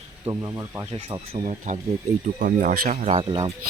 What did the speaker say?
তোমরা আমার পাশে সবসময় থাকবে, এইটুকু আমি আশা রাখলাম।